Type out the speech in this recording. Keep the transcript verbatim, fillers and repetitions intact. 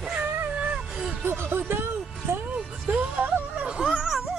Oh, no, no, no.